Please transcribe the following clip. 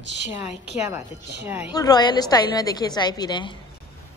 चाय, क्या बात है, चाय full royal style में देखिए चाय पी रहे हैं।